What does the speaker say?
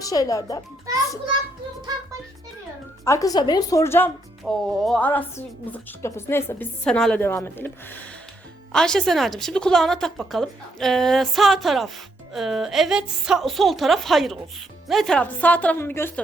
Şeylerde. Ben kulaklığımı takmak istemiyorum. Arkadaşlar benim soracağım. Oo, Aras mızıkçılık yapıyorsun. Neyse biz Sena'yla devam edelim. Ayşe Sena'cığım şimdi kulağına tak bakalım. Sağ taraf evet, sol taraf hayır olsun. Ne tarafta? Sağ tarafını bir göster.